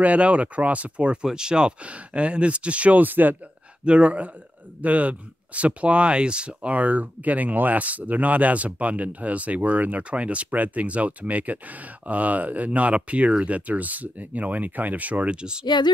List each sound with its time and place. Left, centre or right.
0.0 s speech: right
1.2 s speech: centre
1.9 s speech: right
3.0 s speech: right
3.8 s speech: right